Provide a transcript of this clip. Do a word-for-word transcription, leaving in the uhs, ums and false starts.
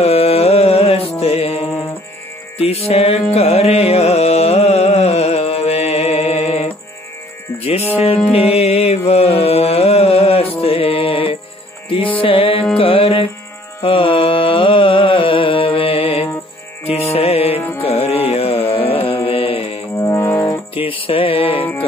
वास्ते तिसै घर आवे, जिस दे वास्ते तिसै घर आवे, तिसै घर आवे, तिसै।